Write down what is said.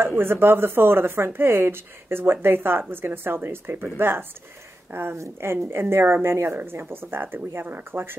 Was above the fold on the front page is what they thought was going to sell the newspaper the best. And there are many other examples of that that we have in our collection.